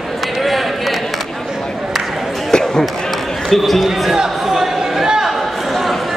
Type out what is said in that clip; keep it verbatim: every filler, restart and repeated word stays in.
Fifteen seconds.